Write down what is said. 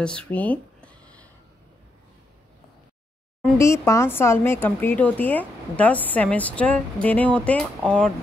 Screen. MD 5 साल में complete होती है, 10 सेमेस्टर देने होते हैं और।